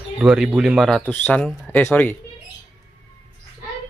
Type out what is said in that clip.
2500-an, sorry.